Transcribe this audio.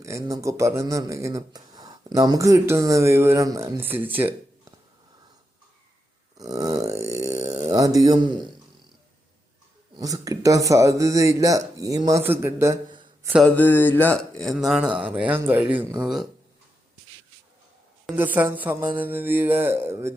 എന്നൊക്കെ പറയുന്നുണ്ടെങ്കിലും നമുക്ക് കിട്ടുന്ന വിവരം അനുസരിച്ച് അധികം കിട്ടാൻ സാധ്യതയില്ല, ഈ മാസം കിട്ടാൻ സാധ്യതയില്ല എന്നാണ് അറിയാൻ കഴിയുന്നത്. കിസാൻ സമ്മാന നിധിയുടെ.